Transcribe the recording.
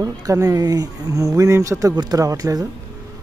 కానీ movie names అయితే గుర్తు రావట్లేదు.